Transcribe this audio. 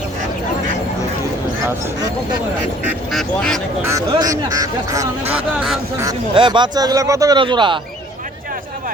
আছে। এ বাচ্চাগুলো কত করে জোড়া?